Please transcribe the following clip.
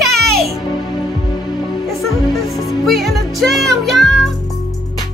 Okay. We in a jam, y'all.